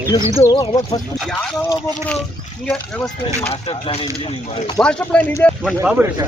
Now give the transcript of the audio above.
ಇದು ಅವಾಗ ಫಸ್ಟ್ ಯಾರೋ ಒಬ್ಬೊಬ್ಬರು ಹಿಂಗೆ ವ್ಯವಸ್ಥೆ. ಮಾಸ್ಟರ್ ಪ್ಲಾನ್ ಇದೆ.